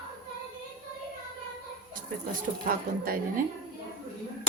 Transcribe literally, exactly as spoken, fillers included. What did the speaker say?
ಎಷ್ಟು ಬೇಕೋ ಅಷ್ಟು ಉಪ್ಪು ಹಾಕ್ಕೊತಾ ಇದ್ದೀನಿ.